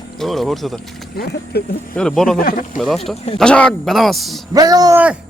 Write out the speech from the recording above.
ওরা হচ্ছে তা। এরে বড় আছে বেদা মাছটা। দশক বেদা মাছ।